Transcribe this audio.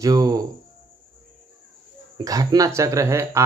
जो घटना चक्र है।